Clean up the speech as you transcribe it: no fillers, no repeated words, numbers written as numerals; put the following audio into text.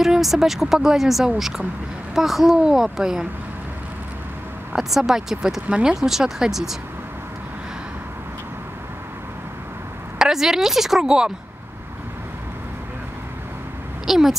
Собачку погладим за ушком. Похлопаем. От собаки в этот момент лучше отходить. Развернитесь кругом. И.